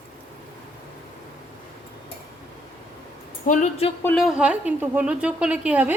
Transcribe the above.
হলুদ যোগ করলেও হয়, কিন্তু হলুদ যোগ করলে কী হবে?